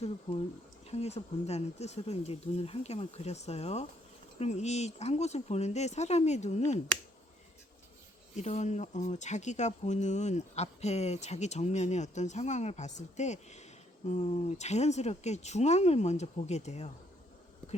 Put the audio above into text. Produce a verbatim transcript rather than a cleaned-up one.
본, 향해서 본다는 뜻으로 이제 눈을 한 개만 그렸어요. 그럼 이 한 곳을 보는데 사람의 눈은 이런 어, 자기가 보는 앞에 자기 정면의 어떤 상황을 봤을 때 어, 자연스럽게 중앙을 먼저 보게 돼요.